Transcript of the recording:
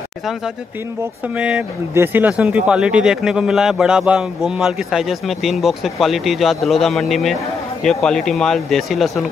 किसान साथियों, 3 बॉक्स में देसी लहसुन की क्वालिटी देखने को मिला है। बड़ा बूम माल की साइजेस में 3 बॉक्स की क्वालिटी जो आज दलौदा मंडी में ये क्वालिटी माल देसी लहसुन।